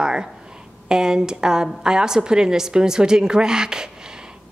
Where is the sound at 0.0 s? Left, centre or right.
Centre.